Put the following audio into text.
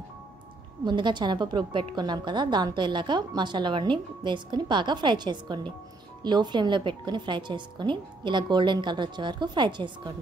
ముందుగా శనగపప్పు రుబ్బు పెట్టుకున్నాం కదా, దాంతో ఇలాగా మసాలా వడిని వేసుకుని బాగా ఫ్రై చేసుకోండి. లో ఫ్లేమ్లో పెట్టుకుని ఫ్రై చేసుకొని ఇలా గోల్డెన్ కలర్ వచ్చే వరకు ఫ్రై చేసుకోండి.